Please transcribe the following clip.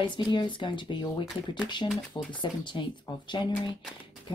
Today's video is going to be your weekly prediction for the 17th of January.